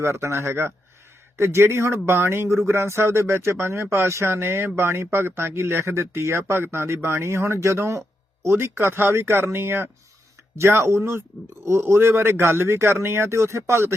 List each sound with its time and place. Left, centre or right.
0.0 s speech: right